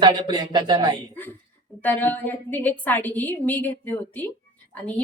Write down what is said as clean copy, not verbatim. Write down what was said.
साड्या प्रियंकाच्या नाही. तर यातली एक साडी ही मी घेतली होती आणि ही.